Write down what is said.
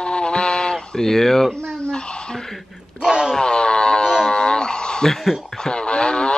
Yep. Mama.